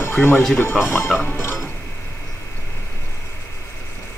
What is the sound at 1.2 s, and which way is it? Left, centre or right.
Music, left.